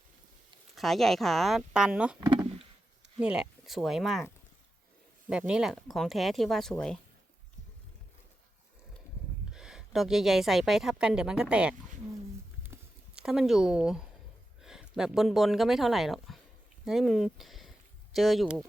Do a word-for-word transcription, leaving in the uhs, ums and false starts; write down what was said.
ขาใหญ่ขาตันเนาะ นี่แหละ สวยมาก แบบนี้แหละของแท้ที่ว่าสวย ดอกใหญ่ๆใส่ไปทับกันเดี๋ยวมันก็แตก ถ้ามันอยู่แบบบนๆก็ไม่เท่าไหร่หรอก นี่มันเจออยู่